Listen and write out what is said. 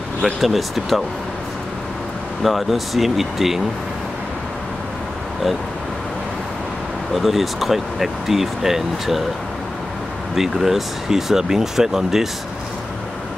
Rectum has slipped out. Now I don't see him eating, and although he's quite active and vigorous, he's being fed on this.